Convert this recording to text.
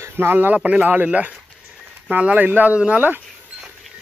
4 நாளாக பண்ணையில் ஆள் இல்லை. 4 நாளாக இல்லாததுனால.